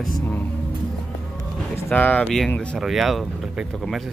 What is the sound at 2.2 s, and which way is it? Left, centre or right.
Speech, centre.